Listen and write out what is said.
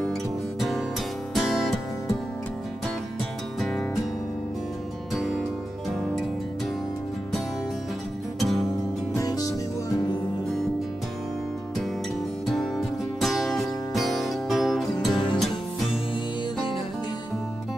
Makes me wonder. There's a feeling I get.